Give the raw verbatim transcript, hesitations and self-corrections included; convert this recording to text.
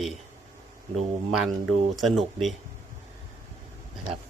ดูมันดูสนุกดี นะครับ